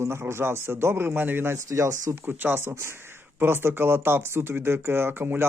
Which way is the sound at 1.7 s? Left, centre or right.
Right.